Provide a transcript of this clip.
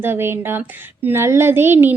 வேண்டாம். நல்லதே நீ.